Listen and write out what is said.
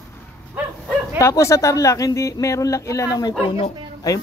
Tapos sa Tarlac, hindi, meron lang ilan ang may puno. Ayun.